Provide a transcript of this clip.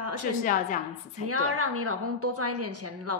就是要这样子才对。你要让你老公多赚一点钱，老。